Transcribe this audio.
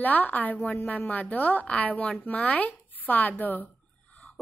I want my mother, I want my father.